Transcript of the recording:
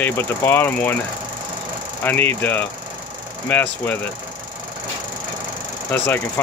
But the bottom one, I need to mess with it. Unless I can find.